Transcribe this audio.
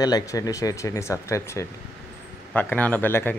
Like చేయండి, share చేయండి, subscribe చేయండి. పక్కనే ఉన్న బెల్ ఐకాన్.